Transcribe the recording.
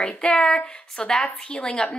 Right there. So that's healing up.